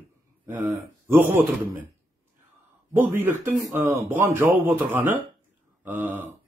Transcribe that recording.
Оқып отырдым мен. Бұл биліктің бұған жауып отырғаны.